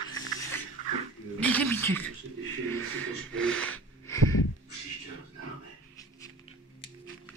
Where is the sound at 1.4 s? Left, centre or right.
Centre.